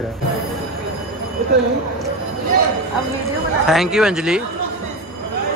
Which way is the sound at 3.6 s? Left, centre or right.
Centre.